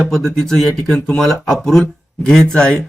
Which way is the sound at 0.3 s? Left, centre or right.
Centre.